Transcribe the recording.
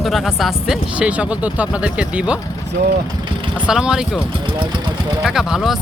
টাকা চাচ্ছে সেই সকল তথ্য আপনাদেরকে দিব। আসসালামু আলাইকুম কাকা, ভালো।